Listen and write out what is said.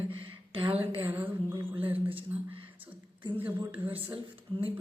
Talent யாராவது உங்களுக்குள்ளே இருந்துச்சுன்னா, so think about yourself. உன்னை.